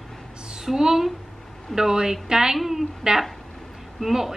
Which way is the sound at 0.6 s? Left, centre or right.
Centre.